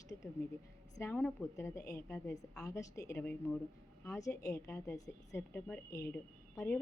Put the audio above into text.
9, Shravana Putrada Ekadashi August 23, ఆజ Ekadashi September 7.